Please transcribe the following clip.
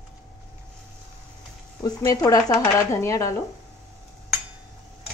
उसमें थोड़ा सा हरा धनिया डालो।